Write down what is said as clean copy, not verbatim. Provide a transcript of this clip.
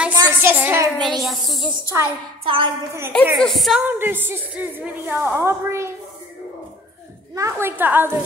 Not just her video. She just tried to always pretend it's It's the Saunders sisters video, Aubrey. Not like the other.